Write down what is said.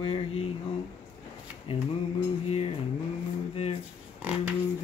Where he home. And a moo moo here and a moo moo there, moo moo.